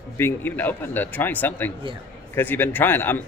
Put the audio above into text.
Being even open to trying something. Yeah. Because you've been trying.